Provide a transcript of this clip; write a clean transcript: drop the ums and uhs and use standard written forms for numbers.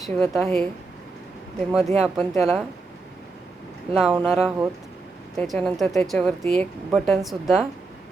शिवत आहे. ते मध्ये आपण त्याला लावणार आहोत. त्याच्यानंतर त्याच्यावरती एक बटनसुद्धा.